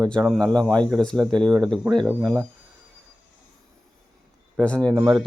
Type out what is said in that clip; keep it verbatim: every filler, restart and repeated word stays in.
வச்சாலும் நல்லா வாய் கடைசியில் தெளிவாக எடுத்துக்கூடிய அளவுக்கு நல்லா பிசைஞ்சு இந்த மாதிரி.